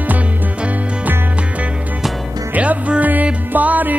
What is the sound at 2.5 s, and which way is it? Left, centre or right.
Music, right.